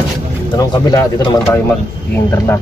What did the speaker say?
Ito nung kabila, dito naman tayo mag-interlock.